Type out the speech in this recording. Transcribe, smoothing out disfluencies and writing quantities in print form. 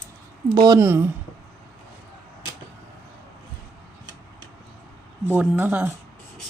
บน บนนะคะ